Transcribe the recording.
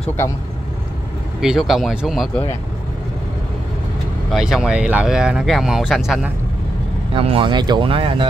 Số công, ghi số công rồi xuống mở cửa ra. Rồi xong rồi lại nó cái ông màu xanh xanh á, ông ngồi ngay trụ nói anh ơi.